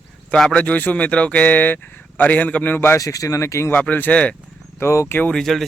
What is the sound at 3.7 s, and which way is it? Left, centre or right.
Speech, left.